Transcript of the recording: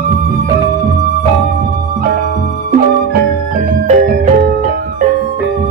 (no speech)